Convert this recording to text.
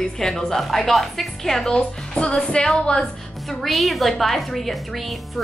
These candles up. I got 6 candles. So the sale was 3, like buy 3, get 3 free.